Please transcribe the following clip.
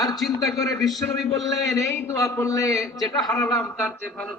চিন্তা করে বিশ্বনবী বললেন, এই দোয়া পড়লে যেটা হারালাম তার চেয়ে ভালো।